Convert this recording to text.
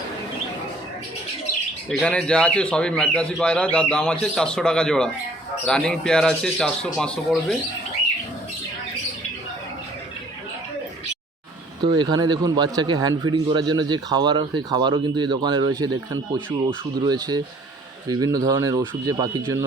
এখানে যা আছে সবই ম্যাড্রাসি পায়রা, যার দাম আছে 400 টাকা জোড়া। রানিং পেয়ার আছে, 400-500 পড়বে। তো এখানে দেখুন বাচ্চাকে হ্যান্ড ফিডিং করার জন্য যে খাবার, সেই খাবারও কিন্তু এই দোকানে রয়েছে। দেখছেন প্রচুর ওষুধ রয়েছে, বিভিন্ন ধরনের ওষুধ যে পাখির জন্য।